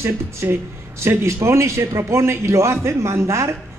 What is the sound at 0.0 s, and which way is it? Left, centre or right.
A man's voice, right.